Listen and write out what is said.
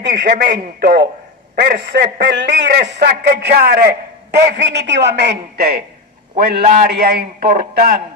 Di cemento per seppellire e saccheggiare definitivamente quell'area importante.